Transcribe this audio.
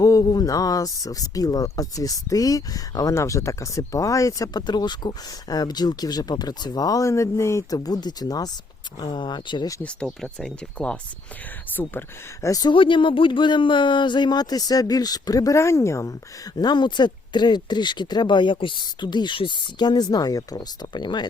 Богу, в нас вспіла оцвісти, а вона вже так осипається потрошку, бджілки вже попрацювали над нею, то будуть у нас черешні 100%. Клас. Супер. Сьогодні, мабуть, будемо займатися більш прибиранням. Нам оце трішки треба якось туди щось, я не знаю просто, понімаєте?